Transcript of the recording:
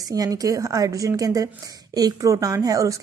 यानी कि हाइड्रोजन के अंदर एक प्रोटॉन है और उसके।